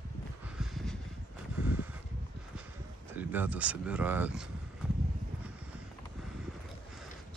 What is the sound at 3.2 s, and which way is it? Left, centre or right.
Speech, centre.